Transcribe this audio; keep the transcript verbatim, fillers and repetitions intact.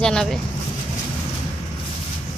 জানাবে।